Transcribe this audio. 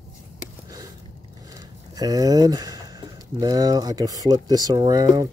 And now I can flip this around.